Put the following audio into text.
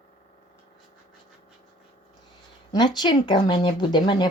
Начинка в мене буде, в мене.